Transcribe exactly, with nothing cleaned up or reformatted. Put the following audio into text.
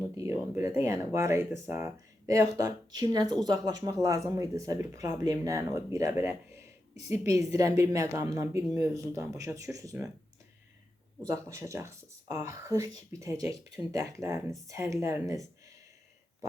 Deyir, onu belə də, yəni var idisə və yaxud da kimdənsə uzaqlaşmaq lazım idisə bir problemdən, o bir belə sizi bezdirən bir məqamdan, bir mövzudan, başa düşürsünüzmü? Uzaqlaşacaqsınız. Axır ki, bitəcək bütün dərdləriniz, sərləriniz.